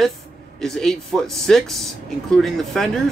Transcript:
Width is 8 foot 6, including the fenders.